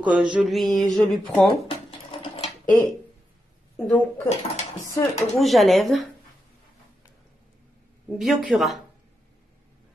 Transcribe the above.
Je lui prends. Et donc, ce rouge à lèvres Biocura.